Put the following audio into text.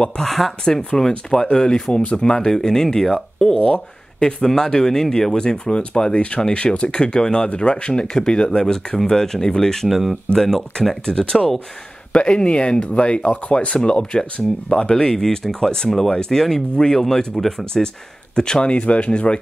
Were perhaps influenced by early forms of Maddu in India, or if the Maddu in India was influenced by these Chinese shields. It could go in either direction. It could be that there was a convergent evolution and they're not connected at all. But in the end, they are quite similar objects and I believe used in quite similar ways. The only real notable difference is the Chinese version is very